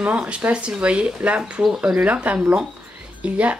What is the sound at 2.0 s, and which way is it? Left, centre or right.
Speech, right.